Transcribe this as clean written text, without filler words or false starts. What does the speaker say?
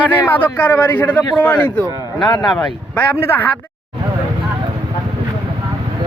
মাদক কারবারি, সেটা তো প্রমাণিত। না না ভাই। ভাই, আপনি তো হাত।